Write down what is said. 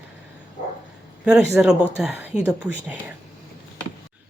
Biorę się za robotę i do później.